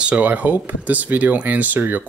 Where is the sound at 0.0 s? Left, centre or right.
Right.